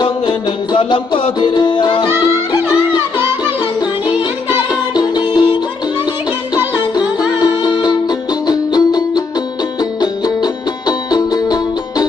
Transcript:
Enden salam ko kireya.